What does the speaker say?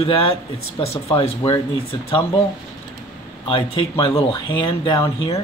That it specifies where it needs to tumble. I take my little hand down here.